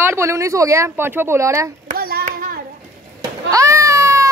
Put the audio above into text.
4 ball 19 हो गया, पांचवा बॉल आ रहा है।